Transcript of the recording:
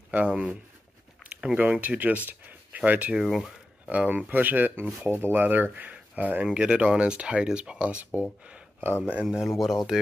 I'm going to just try to push it and pull the leather and get it on as tight as possible. And then what I'll do